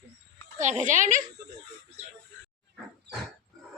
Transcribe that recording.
આગળ જાઓ ને.